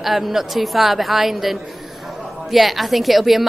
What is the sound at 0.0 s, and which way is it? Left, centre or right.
A woman's voice, centre.